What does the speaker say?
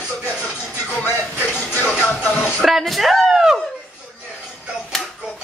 Tranne te.